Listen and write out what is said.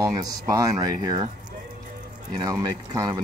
Along his spine right here, you know, make kind of a